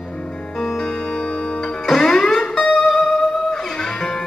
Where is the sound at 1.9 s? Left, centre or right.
Centre.